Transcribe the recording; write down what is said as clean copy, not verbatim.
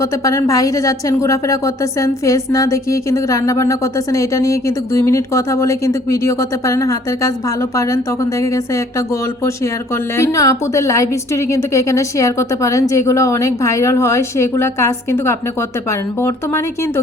করতে পারেন। বাইরে যাচ্ছেন, ঘোরাফেরা করতেছেন, ফেস না দেখিয়ে কিন্তু রান্না বান্না করতেছেন, এটা নিয়ে কিন্তু 2 মিনিট কথা বলে কিন্তু ভিডিও করতে পারেন। হাতের কাজ ভালো পারেন, তখন দেখা গেছে একটা গল্প শেয়ার করলেন। বিভিন্ন আপুদের লাইফ স্টোরি কিন্তু এখানে শেয়ার করতে পারেন, যেগুলো অনেক ভাইরাল হয় সেগুলো কাজ কিন্তু আপনি করতে পারেন। বর্তমানে কিন্তু